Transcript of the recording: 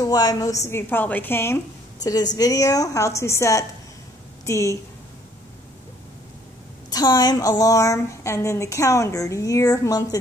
Why most of you probably came to this video, how to set the time, alarm, and then the calendar, the year, month,